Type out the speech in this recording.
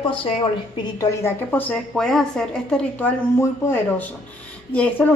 Posees o la espiritualidad que posees, puedes hacer este ritual muy poderoso. Y esto lo